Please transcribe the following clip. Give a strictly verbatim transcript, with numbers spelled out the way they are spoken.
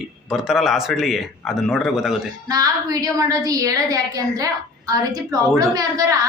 ಬರ್ತಾರಲ್ಲ ಹಾಸ್ಪಿಟ್ಲಿಗೆ, ಅದನ್ನ ನೋಡ್ರೆ ಗೊತ್ತಾಗುತ್ತೆ. ನಾವ್ ವಿಡಿಯೋ ಮಾಡೋದು ಹೇಳೋದು ಯಾಕೆ ಅಂದ್ರೆ, ಆ ರೀತಿ ಪ್ರಾಬ್ಲಮ್ ಯಾರಿಗಾರ.